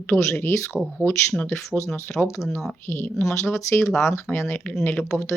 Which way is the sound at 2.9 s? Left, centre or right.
Left.